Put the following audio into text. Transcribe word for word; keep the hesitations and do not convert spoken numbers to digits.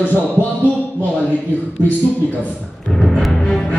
Задержал банду малолетних преступников.